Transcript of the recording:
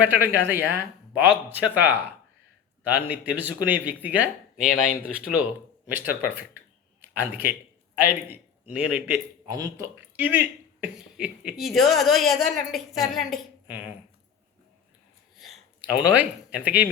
పెట్టడం కాదయ్యా, బాధ్యత. దాన్ని తెలుసుకునే వ్యక్తిగా నేను ఆయన దృష్టిలో మిస్టర్ పర్ఫెక్ట్. అందుకే ఆయనకి నేనంటే అంత ఇది. ఇదో అదో ఏదోలేండి, సర్లేండి. అవునోయ్, ఎంతకీ.